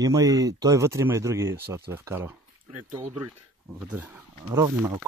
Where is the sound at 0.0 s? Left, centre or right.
Centre.